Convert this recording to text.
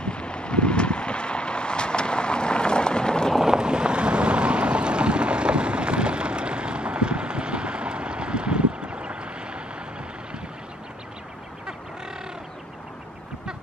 (no speech)